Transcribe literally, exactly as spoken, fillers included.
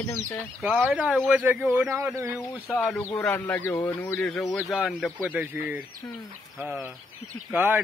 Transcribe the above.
तुमचं? काय नाही, वज घेऊन आलो, ही ऊस आलो गुरांना घेऊन, उलीस वज आणलं पदशीर. हम्म. हा काय.